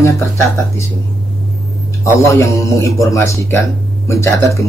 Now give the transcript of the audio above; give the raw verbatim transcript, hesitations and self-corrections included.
Tercatat di sini. Allah yang menginformasikan, mencatat.